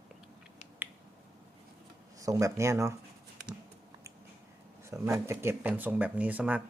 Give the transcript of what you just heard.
ทรงแบบเนี้ยเนาะ ส่วนมากจะเก็บเป็นทรงแบบนี้ซะมาก